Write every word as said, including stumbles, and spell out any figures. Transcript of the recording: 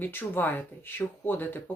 Відчуваєте, що ходите по